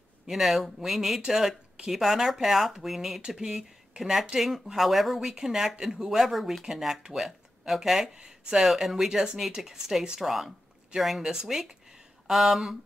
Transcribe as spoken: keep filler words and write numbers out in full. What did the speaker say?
You know, we need to keep on our path. We need to be connecting however we connect and whoever we connect with, okay? So, and we just need to stay strong during this week. Um,